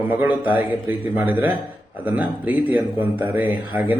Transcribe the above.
ಮಗಳು ತಾಯಿಗೆ ಪ್ರೀತಿ ಮಾಡಿದ್ರೆ ಅದನ್ನ ಪ್ರೀತಿ ಅನ್ಕೊಂತಾರೆ. ಹಾಗೆ.